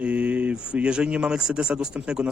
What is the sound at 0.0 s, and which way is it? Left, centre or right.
Speech, centre.